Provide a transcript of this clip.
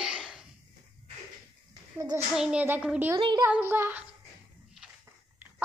मैं 10 महीने तक वीडियो नहीं डालूंगा।